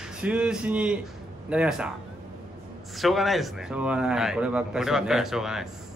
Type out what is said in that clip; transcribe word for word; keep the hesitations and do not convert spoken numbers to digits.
中止になりました。しょうがないですね。しょうがない。はい、こればっかりはね。こればっかりはしょうがないです。